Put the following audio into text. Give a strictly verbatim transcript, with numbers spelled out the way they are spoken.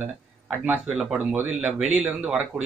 அட்மாஸ்பியரில் படும்போது இல்லை வெளியிலேருந்து வரக்கூடிய.